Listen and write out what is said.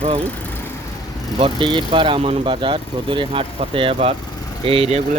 এবং বড়দিঘিরপাড়, আমান বাজার, চৌধুরীহাট, ফতেহাবাদ এই এরিয়াগুলো।